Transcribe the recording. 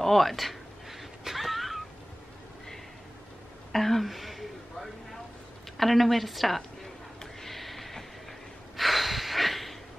God. I don't know where to start.